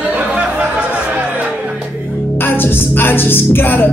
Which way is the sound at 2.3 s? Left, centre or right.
Left.